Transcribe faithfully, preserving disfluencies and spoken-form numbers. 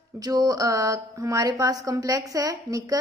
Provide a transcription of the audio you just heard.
जो आ, हमारे पास कॉम्प्लेक्स है निकल।